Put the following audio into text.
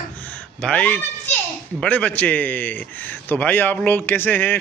भाई बड़े बच्चे। तो भाई आप लोग कैसे हैं?